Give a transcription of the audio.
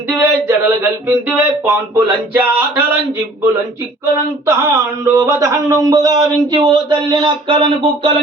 జడలు కల్పింటివే పాన్పులంచాటలం జిబ్బులం చిక్కులం తాండోబతాండంబుగా వించి ఓ తల్లి నక్కలను కుక్కలను.